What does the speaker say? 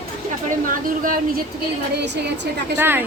তারপরে মা দুর্গা নিজের থেকেই ঘরে এসে গেছে, তাকে। তাই?